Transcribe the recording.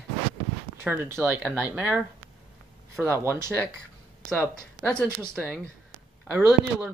Turned into like a nightmare for that one chick. So that's interesting. I really need to learn.